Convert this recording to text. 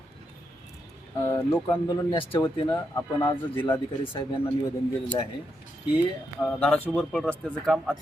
लोक आंदोलन न्यासच्या वतीनं आपण आज जिल्हाधिकारी साहेब यांना निवेदन दिलेलं आहे की धाराशिव वरपळ रस्त्याचं काम.